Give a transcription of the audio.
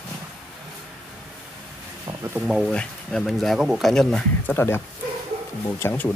Đó, cái tông màu này em đánh giá góc độ cá nhân này rất là đẹp, tông màu trắng chủ.